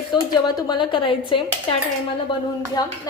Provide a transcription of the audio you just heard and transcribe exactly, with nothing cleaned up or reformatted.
तो जेव्हा तुम्हाला करायचे त्या टायमाला बनवून घ्या.